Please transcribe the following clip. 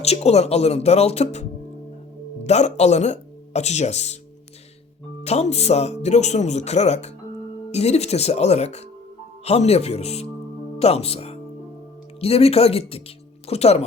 Açık olan alanı daraltıp dar alanı açacağız. Tam sağ direksiyonumuzu kırarak ileri vitese alarak hamle yapıyoruz. Tam sağ. Gidebildiği kadar gittik. Kurtarma.